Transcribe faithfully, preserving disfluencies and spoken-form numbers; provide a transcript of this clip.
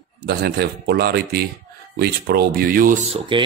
Doesn't have polarity which probe you use, okay?